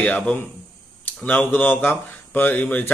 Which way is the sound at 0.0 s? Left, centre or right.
Centre.